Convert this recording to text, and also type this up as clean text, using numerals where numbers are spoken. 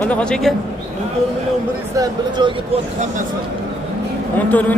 Hoji aka? 14 million 100dan bir joyga qilyapti hammasi. 14.